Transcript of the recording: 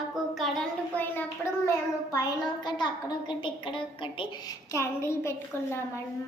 మాకు కరెంటు పోయినప్పుడు మేము పైన ఒకటి, అక్కడొకటి, ఇక్కడ ఒకటి క్యాండిల్ పెట్టుకున్నాం.